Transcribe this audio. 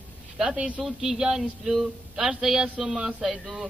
Пятые сутки я не сплю, кажется, я с ума сойду.